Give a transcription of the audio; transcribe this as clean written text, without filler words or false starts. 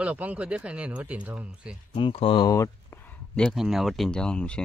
ઓલો પંખો દેખાય ને એને વટીને જવાનું છે. પંખો દેખાય ને વટીને જવાનું છે.